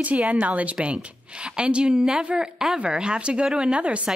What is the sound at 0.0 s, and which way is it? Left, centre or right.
Speech, right.